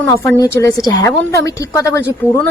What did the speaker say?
Offer নিয়ে চলে এসেছে। হ্যাঁ বন্ধু, আমি ঠিক কথা বলছি, পুরনো।